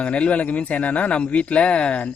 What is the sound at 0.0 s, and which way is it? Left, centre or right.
Speech, left.